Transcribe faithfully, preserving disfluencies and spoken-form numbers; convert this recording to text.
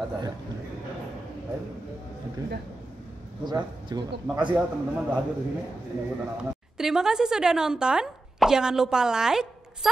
Ada ya. Baik. Oke. Cukup ya? Cukup. Terima kasih ya teman-teman udah hadir di sini menyambut anak-anak. Terima kasih sudah nonton. Jangan lupa like,